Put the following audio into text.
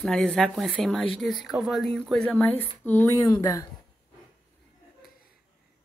Finalizar com essa imagem desse cavalinho, coisa mais linda.